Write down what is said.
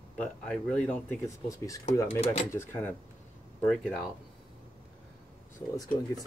But I really don't think it's supposed to be screwed out. Maybe I can just kind of break it out. So let's go and get some.